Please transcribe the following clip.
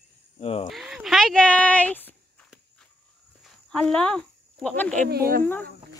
Oh. Hi guys. Hala, wa man kay bunga.